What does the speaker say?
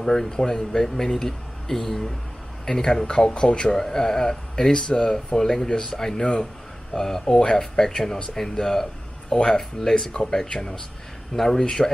Very important in any kind of culture. At least for languages I know, all have backchannels and all have lexical backchannels. Not really sure.